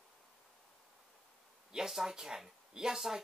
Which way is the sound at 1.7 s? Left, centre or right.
Centre.